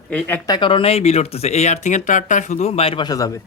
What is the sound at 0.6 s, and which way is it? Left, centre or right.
Speech, left.